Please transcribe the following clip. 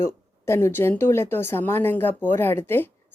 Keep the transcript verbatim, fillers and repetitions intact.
తను జంతువులతో సమానంగా పోరాడితే.